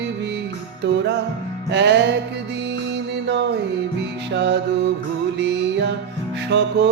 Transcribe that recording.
তোরা, একদিন নয় বিষাদ ভুলিয়া সকল।